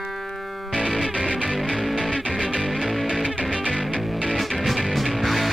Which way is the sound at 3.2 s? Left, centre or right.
Left.